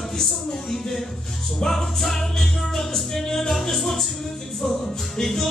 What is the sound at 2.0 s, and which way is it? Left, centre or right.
Music, centre.